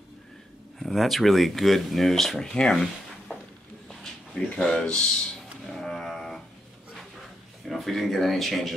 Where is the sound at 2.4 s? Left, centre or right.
Centre.